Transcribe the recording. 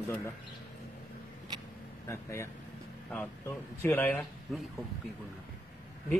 โดนแล้ว นะอะไรอ่ะ อ้าวชื่ออะไรนะ นิคมปีกุลครับ นิ